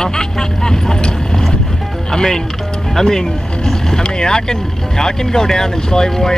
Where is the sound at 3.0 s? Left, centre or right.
Centre.